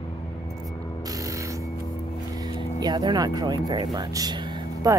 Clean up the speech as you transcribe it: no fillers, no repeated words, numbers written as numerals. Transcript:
Yeah, they're not growing very much. But